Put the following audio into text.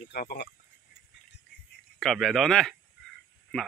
Kap ve dawn e.